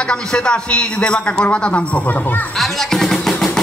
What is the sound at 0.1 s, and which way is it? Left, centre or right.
A man's voice, centre.